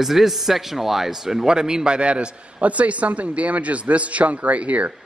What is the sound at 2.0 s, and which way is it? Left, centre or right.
A man's voice, right.